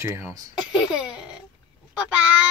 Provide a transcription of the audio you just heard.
Treehouse. Bye bye.